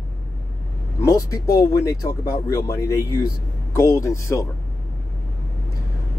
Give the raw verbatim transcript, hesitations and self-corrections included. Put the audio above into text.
Most people, when they talk about real money, they use gold and silver.